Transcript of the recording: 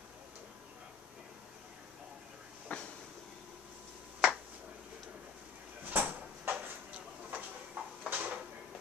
(no speech)